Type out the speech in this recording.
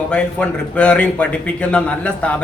Mobile phone repairing പഠിപ്പിക്കുന്ന നല്ല സ്ഥാപനം.